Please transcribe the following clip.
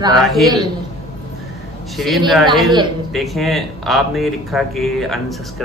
राहिल, शिरीन राहिल, देखें आपने ये लिखा कि अनसब्सक्राइब।